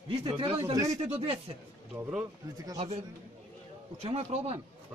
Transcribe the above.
Vi ste trebali da merite do 10. Dobro. Pa u čemu je problem?